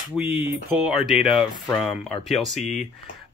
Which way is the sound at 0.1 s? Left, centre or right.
Centre.